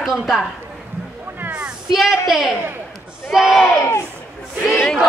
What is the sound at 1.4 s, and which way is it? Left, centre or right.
Cat, centre.